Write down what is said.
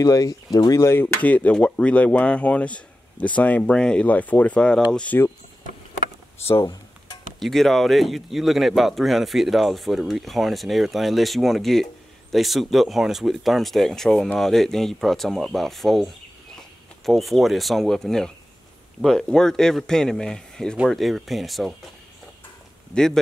The relay kit, the relay wiring harness, the same brand, it's like $45 shipped. So you get all that, you looking at about $350 for the harness and everything, unless you want to get they souped up harness with the thermostat control and all that. Then you probably talking about 440 or somewhere up in there. But worth every penny, man. It's worth every penny. So this